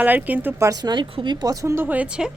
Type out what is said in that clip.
Colour কিন্তু personally খুবই পছন্দ হয়েছে।